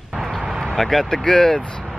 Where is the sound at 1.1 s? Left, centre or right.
Centre.